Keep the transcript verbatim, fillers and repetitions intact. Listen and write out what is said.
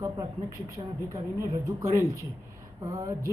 પ્રાથમિક શિક્ષણ અધિકારીને રજૂ કરેલ છે. જે.